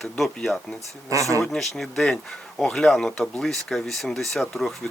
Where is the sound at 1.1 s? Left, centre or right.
Right.